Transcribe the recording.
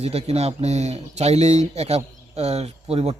যেটা কিনা আপনি চাইলেই একা পরিবর্তন।